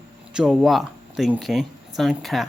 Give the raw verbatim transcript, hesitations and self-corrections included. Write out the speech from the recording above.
ကျော်ဝတင်ခင်စန်းခတ်။